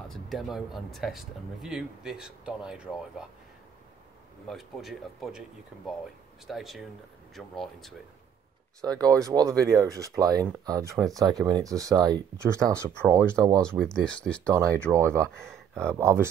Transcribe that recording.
To demo and test and review this Donnay driver. The most budget of budget you can buy. Stay tuned and jump right into it. So guys, while the video was just playing, I just wanted to take a minute to say just how surprised I was with this Donnay driver. Obviously